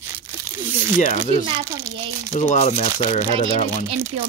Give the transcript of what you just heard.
Yeah, there's a lot of Matts that are ahead of that one. Infield.